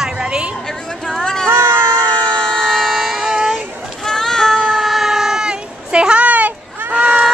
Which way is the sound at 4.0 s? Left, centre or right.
Centre.